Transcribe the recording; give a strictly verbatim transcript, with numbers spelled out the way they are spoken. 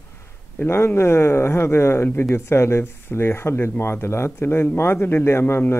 الآن هذا الفيديو الثالث لحل المعادلات. المعادلة اللي أمامنا.